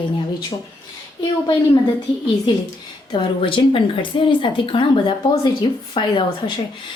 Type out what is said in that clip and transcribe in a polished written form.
લઈને આવી છું. એ ઉપાયની મદદથી ઇઝીલી તમારું વજન પણ ઘટશે અને સાથે ઘણા બધા પોઝિટિવ ફાયદાઓ થશે.